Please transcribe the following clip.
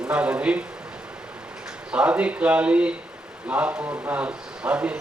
ఉన్నా కానీ సాదిక్ అలీ నాకు ఉన్న.